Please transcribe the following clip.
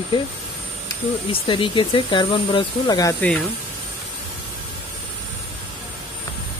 तो इस तरीके से कार्बन ब्रश को लगाते हैं हम।